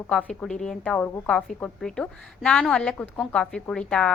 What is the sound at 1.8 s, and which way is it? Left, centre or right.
A woman's voice, centre.